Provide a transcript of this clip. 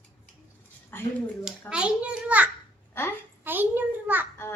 500 ரூபா. 500 ரூபா. ஆ? 500 ரூபா.